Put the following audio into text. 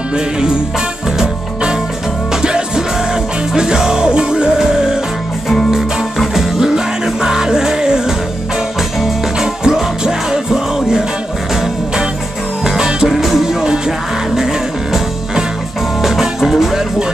Me. This land is your land, the land of my land, from California to the New York Island, from a redwood.